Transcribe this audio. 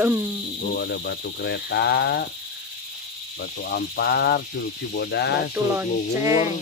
Tuh ada batu kereta, batu ampar, Curug Cibodas, Batu Curug Luhur.